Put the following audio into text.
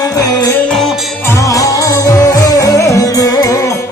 વેલા આવો.